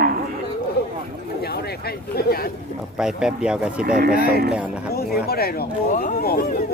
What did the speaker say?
ออกไปแป๊บเดียวก็สิได้ผสมแล้วนะครับงัว บ่ได้ดอก